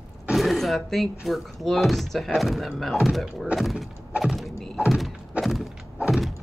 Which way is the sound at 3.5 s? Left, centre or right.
Centre.